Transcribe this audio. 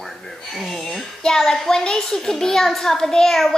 New. Yeah, like one day she could be on top of there.